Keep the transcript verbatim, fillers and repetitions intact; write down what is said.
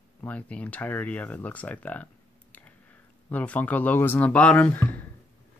Like the entirety of it looks like that. Little Funko logos on the bottom.